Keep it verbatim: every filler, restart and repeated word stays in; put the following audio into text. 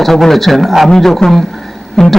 কথা বলেছেন, আমি যখন।